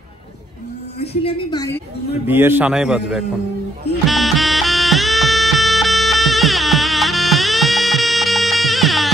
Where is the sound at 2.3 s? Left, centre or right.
Centre.